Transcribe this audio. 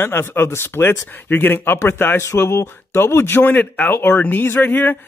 Of the splits. You're getting upper thigh swivel, double jointed out or knees right here.